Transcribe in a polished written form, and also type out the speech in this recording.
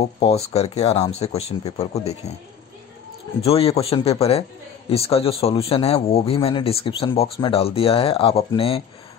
Pause करके आराम से क्वेश्चन पेपर को देखें। जो ये क्वेश्चन पेपर है इसका जो सॉल्यूशन है वो भी मैंने डिस्क्रिप्शन बॉक्स में डाल दिया है। आप अपने